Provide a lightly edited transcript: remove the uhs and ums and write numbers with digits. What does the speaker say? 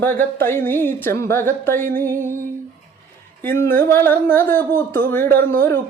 ചെമ്പകത്തൈ നീ, ചെമ്പകത്തൈ നീ, ഇന്ന് വളർന്നത് പൂത്തു വിടർന്നൊരു.